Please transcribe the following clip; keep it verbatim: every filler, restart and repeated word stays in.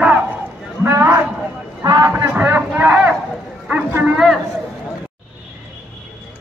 मैं आज जो आपने सहयोग किया है इसके लिए।